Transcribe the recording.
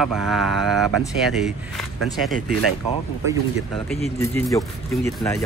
Và bánh xe thì lại có một cái dung dịch là cái dung dịch là.